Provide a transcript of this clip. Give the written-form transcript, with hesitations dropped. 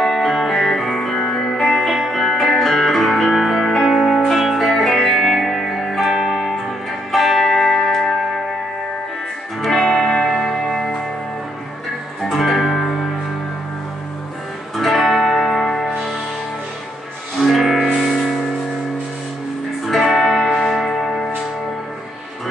(no speech)